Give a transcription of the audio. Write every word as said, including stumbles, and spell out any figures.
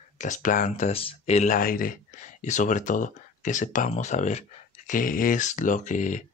Las plantas, el aire y sobre todo que sepamos saber qué es lo que